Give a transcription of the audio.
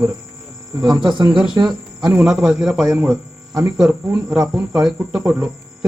आमचा संघर्ष आणि उन्हात भाजलेल्या पायांमुळे आम्ही करपून रापून काळेकुट्ट पडलो.